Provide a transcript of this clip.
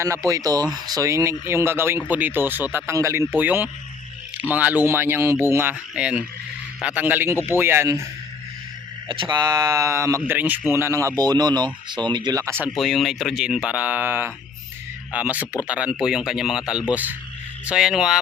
Na po ito. So yung gagawin ko po dito, so tatanggalin po yung mga luma niyang bunga. Ayan. Tatanggalin ko po yan. At saka mag-drench muna ng abono, no. So medyo lakasan po yung nitrogen para masuportaran po yung kanyang mga talbos. So ayan mga